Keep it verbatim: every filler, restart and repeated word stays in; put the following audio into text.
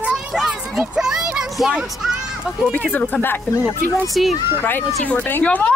Why? Well, because it'll come back. The moon will You won't see. Right? Keep orbiting.